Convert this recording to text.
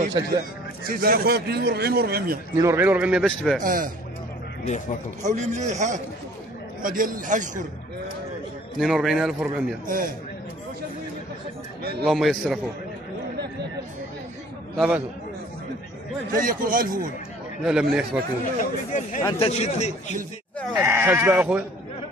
شحال تباع؟ لا أخويا 42 و400. 42 و400 باش تباع. آه. مليح تبارك الله. حولي مليحة ديال الحاج خر. 42400. آه. اللهم يسر أخويا. صافي. ياكل غير الفول. لا لا مليح تبارك الله. انت تشد لي. شحال تباع أخويا؟